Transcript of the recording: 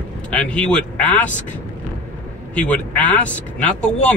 And he would ask, not the woman.